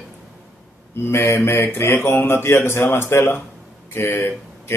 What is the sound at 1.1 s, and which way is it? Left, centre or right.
A man's voice, left.